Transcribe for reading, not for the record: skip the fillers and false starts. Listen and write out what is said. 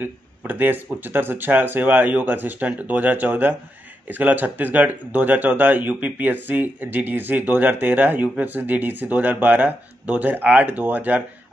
प्रदेश उच्चतर शिक्षा सेवा आयोग असिस्टेंट 2014। इसके अलावा Chhattisgarh 2014, UPPSC GDC 2013, UPSC GDC 2012, 2008, 2000।